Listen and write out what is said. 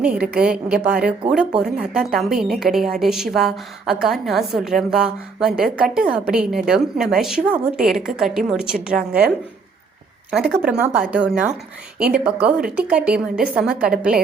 இருக்கு. இங்கே பாரு, கூட பிறந்தா தான் தம்பின்னு கிடையாது. சிவா அக்கா நான் சொல்கிறேன் வா வந்து கட்டு அப்படின்னதும் நம்ம சிவாவும் தேருக்கு கட்டி முடிச்சிடுறாங்க. அதுக்கப்புறமா பார்த்தோன்னா இந்த பக்கம் ரித்திகா டீம் வந்து செம கடுப்பில்.